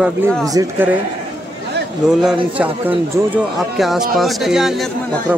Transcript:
Visit करें लोलन, चाकन, जो जो आपके आसपास के बकरा।